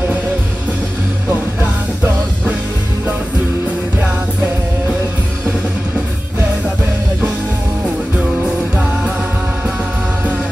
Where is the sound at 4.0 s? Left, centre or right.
Right.